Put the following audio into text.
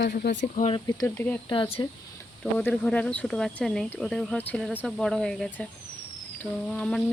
পাশাপাশি ঘর ভিতর দিকে একটা আছে, তো ওদের ঘরে আরও ছোটো বাচ্চা নেই, ওদের ঘর ছেলেরা সব বড় হয়ে গেছে। তো আমার।